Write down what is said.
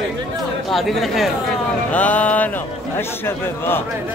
يعطيك الخير. أنا الشباب.